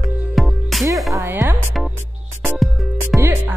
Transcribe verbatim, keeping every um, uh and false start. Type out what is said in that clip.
Here I am. Here.